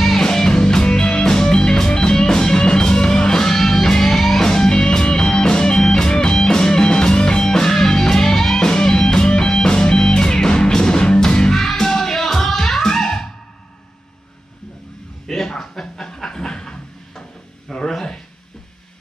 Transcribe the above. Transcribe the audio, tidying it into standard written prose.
Yeah. All right.